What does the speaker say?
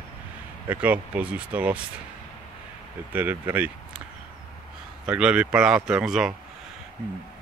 Jako pozůstalost. Je to dobrý. Takhle vypadá torzo.